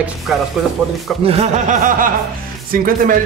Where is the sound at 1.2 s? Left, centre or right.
Right.